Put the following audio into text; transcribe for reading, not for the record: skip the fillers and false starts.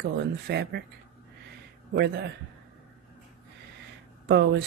In the fabric where the bow is.